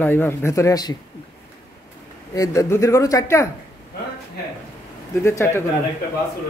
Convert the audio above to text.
এবার ভেতরে আসি। এই দুধের গরু চারটা? হ্যাঁ, দুধের চারটা গরু। একটা বাছুর।